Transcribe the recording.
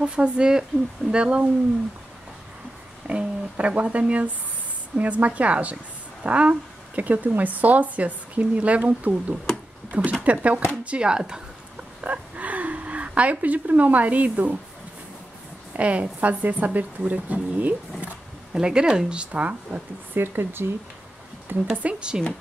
Vou fazer dela pra guardar minhas maquiagens, tá? Que aqui eu tenho umas sócias que me levam tudo. Então já tem até o cadeado. Aí eu pedi pro meu marido fazer essa abertura aqui. Ela é grande, tá? Ela tem cerca de 30 centímetros.